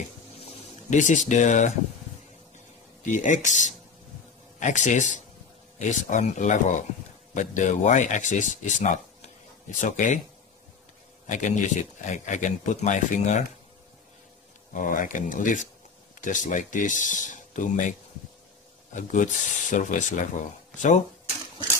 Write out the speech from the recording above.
This is the X axis is on level, but the Y axis is not. It's okay. I can use it. I can put my finger, or I can lift just like this to make a good surface level. So.